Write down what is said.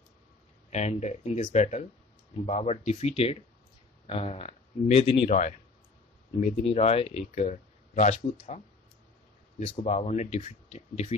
And in this battle Babur defeated Medini Rai. Medini Rai एक राजपूत था जिसको बाबर ने डिफीट।